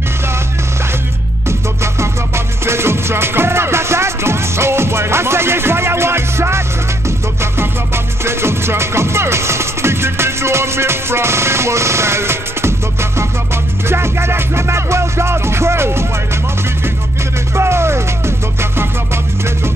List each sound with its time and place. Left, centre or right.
1.8 s music: right
13.8 s music: right
17.6 s music: right